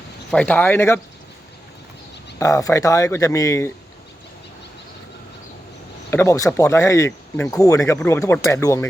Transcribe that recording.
ไฟท้ายนะครับ ไฟท้ายก็จะมี ระบบสปอตไลท์ให้อีกหนึ่งคู่นะครับรวมทั้งหมด 8 ดวง.